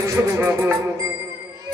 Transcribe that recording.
বাবু।